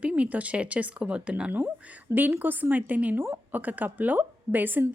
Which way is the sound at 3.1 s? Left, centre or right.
Right.